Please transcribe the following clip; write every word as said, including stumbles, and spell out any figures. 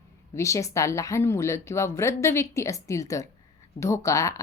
विशेषतः लहान मुलं किंवा वृद्ध व्यक्ती असतील तर धोका.